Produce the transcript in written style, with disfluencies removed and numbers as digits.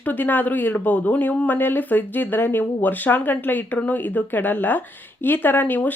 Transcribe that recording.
ದಿನ ಆದರೂ ಇಡ್ಬೋದು. ನಿಮ್ಮ ಮನೆಯಲ್ಲಿ ಫ್ರಿಜ್ ಇದ್ದರೆ ನೀವು ವರ್ಷಾನುಗಟ್ಲೆ ಇಟ್ಟರು ಇದು ಕೆಡಲ್ಲ. ಈ ಥರ ನೀವು.